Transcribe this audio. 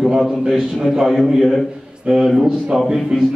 Գյուղատնտեսությունը կայուն եւ լուրջ ստաբիլ բիզնես։